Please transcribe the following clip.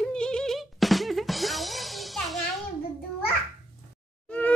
Ayo kita nyanyi berdua.